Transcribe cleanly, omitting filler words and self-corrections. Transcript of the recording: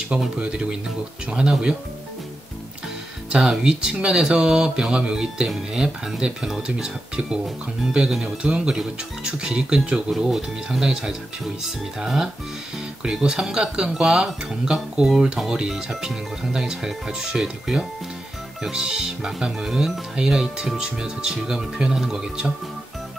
시범을 보여드리고 있는 것 중 하나고요. 자, 위 측면에서 명암이 오기 때문에 반대편 어둠이 잡히고 광배근의 어둠 그리고 척추 기립근 쪽으로 어둠이 상당히 잘 잡히고 있습니다. 그리고 삼각근과 견갑골 덩어리 잡히는 거 상당히 잘 봐주셔야 되고요. 역시 마감은 하이라이트를 주면서 질감을 표현하는 거겠죠.